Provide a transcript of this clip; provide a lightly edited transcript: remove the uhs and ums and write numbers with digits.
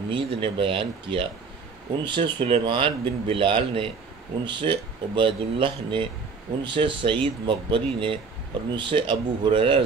हमीद ने बयान किया, उनसे सुलेमान बिन बिलाल ने, उनसे उबैदुल्लाह ने, उनसे सईद मकबरी ने और उनसे अबू हुरैरा।